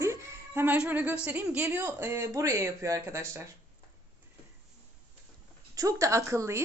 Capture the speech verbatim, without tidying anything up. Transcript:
Hemen şöyle göstereyim. Geliyor e, buraya yapıyor arkadaşlar. Çok da akıllıyız.